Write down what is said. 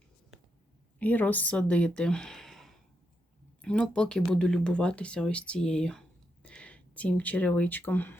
І розсадити. Ну, поки буду любуватися ось цим черевичком.